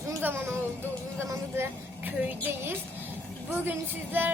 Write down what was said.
Uzun zaman oldu. Uzun zamandır da köydeyiz. Bugün sizler